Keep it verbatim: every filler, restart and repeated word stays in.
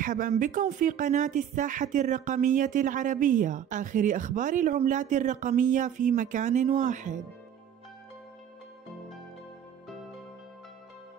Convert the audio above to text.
مرحبا بكم في قناة الساحة الرقمية العربية، آخر أخبار العملات الرقمية في مكان واحد.